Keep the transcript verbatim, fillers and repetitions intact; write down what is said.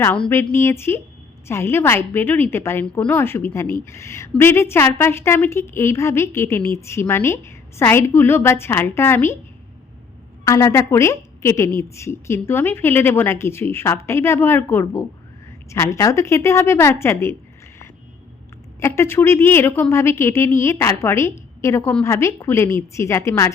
Brown bread নিয়েছি, চাইলে white ব্রেডও নিতে পারেন, কোনো অসুবিধা নেই। ব্রেডের চারপাশটা আমি ঠিক এইভাবে কেটে নিচ্ছি, মানে সাইডগুলো বা ছালটা আমি আলাদা করে কেটে নিচ্ছি, কিন্তু আমি ফেলে দেবো না কিছুই, সবটাই ব্যবহার করব। ছালটাও তো খেতে হবে বাচ্চাদের। একটা ছুরি দিয়ে এরকমভাবে কেটে নিয়ে তারপরে এরকমভাবে খুলে নিচ্ছি, যাতে মাঝ।